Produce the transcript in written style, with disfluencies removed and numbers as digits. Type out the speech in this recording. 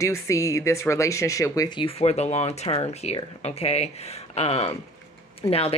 Do see this relationship with you for the long term here, okay? Now,